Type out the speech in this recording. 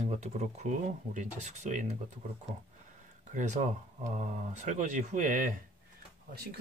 것도 그렇고 우리 이제 숙소에 있는 것도 그렇고. 그래서 설거지 후에 싱크.